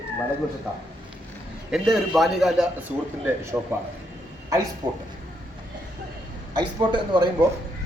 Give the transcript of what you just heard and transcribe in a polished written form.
വലതുവശത്താണ്. എന്റെ ഒരു ബാല്യകാല സുഹൃത്തിന്റെ ഷോപ്പാണ് ഐസ്പോട്ട്. ഐസ്പോട്ട് എന്ന് പറയുമ്പോൾ